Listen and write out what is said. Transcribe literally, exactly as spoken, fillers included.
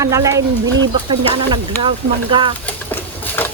Nalain, binibak kanya na nag-grout mangga.